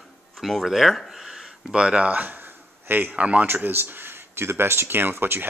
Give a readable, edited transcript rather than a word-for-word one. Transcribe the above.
from over there. But hey, our mantra is do the best you can with what you have.